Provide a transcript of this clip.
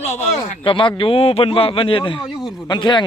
ก็มักอยู่เพิ่นว่ามันเฮ็ด อยู่พุ่น มันแพง